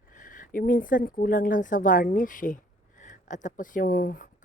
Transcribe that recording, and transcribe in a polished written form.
Yung minsan kulang lang sa varnish eh. At tapos yung